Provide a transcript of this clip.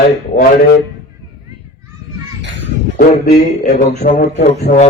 ওয়ার্ডের কর্মী এবং সমর্থক।